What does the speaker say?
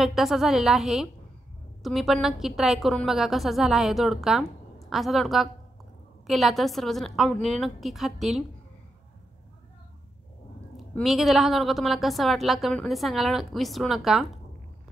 Perfect असा झालेला आहे. तुम्ही पण नक्की ट्राय करून बघा कसा झाला आहे दोडका. असा दोडका केला तर सर्वजण आवडीने नक्की खातील. मी केलेला हा दोडका तुम्हाला कसा वाटला कमेंटमध्ये सांगायला विसरू नका.